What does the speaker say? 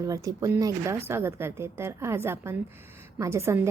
वरती पुन्हा एकदा स्वागत करते. तर आज आपण माझ्या संध्या.